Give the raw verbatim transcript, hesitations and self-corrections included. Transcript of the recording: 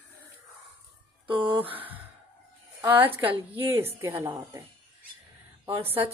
तो आजकल ये इसके हालात हैं। और सच।